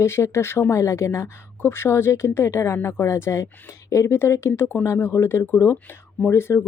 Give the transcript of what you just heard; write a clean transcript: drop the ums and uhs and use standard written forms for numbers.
বেশি একটা সময় লাগে না, খুব সহজেই কিন্তু এটা রান্না করা যায়। এর ভিতরে কিন্তু কোনো আমি হলুদের গুঁড়ো, মরিচের।